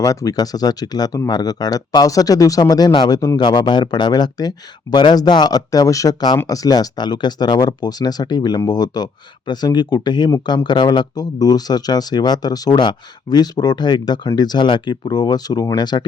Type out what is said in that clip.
गावात विकासाचा चिखलातून मार्ग काढत पावसाच्या दिवसामध्ये नावेतून गावाबाहेर पडावे लागते. बऱ्याचदा अत्यावश्यक काम असल्यास तालुका स्तरावर पोहोचण्यासाठी विलंब होतो. प्रसंगी कुठेही मुक्काम करावा लागतो. दूरसंचार सेवा तर सोडा, वीज पुरवठा एकदा खंडित झाला की पूर्ववत सुरू होण्यासाठी.